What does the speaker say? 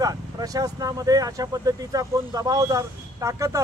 प्रशासनामध्ये अशा पद्धतीचा कोण दबाव जर टाकत.